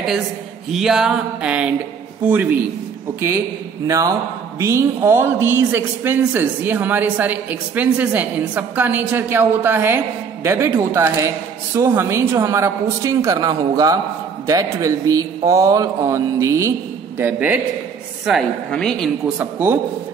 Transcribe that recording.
Is Hiya and Purvi. Okay, now being all these expenses, ये हमारे सारे expenses हैं, इन सबका नेचर क्या होता है? डेबिट होता है। सो हमें जो हमारा पोस्टिंग करना होगा that will be all on the debit side. हमें इनको सबको